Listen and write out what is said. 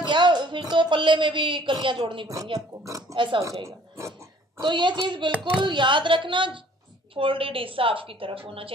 क्या फिर तो पल्ले में भी कलियां जोड़नी पड़ेंगी आपको, ऐसा हो जाएगा। तो ये चीज़ बिल्कुल याद रखना, फोल्डेड हिस्सा आपकी तरफ होना चाहिए।